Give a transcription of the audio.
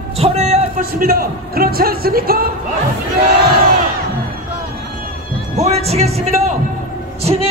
철회해야 할 것입니다. 그렇지 않습니까? 맞습니다. 구호외치겠습니다. 친일.